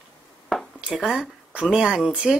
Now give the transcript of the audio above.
제가 구매한 지